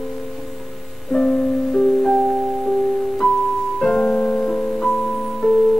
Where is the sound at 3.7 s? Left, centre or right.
Centre.